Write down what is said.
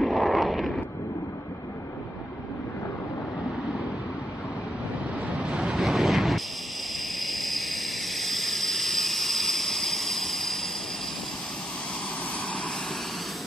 (no speech)